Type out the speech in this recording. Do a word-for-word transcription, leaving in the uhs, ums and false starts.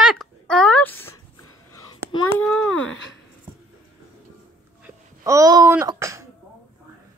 Earth? Why not? Oh no.